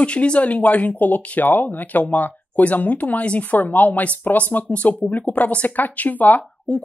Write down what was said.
Utiliza a linguagem coloquial, né, que é uma coisa muito mais informal, mais próxima com o seu público, para você cativar um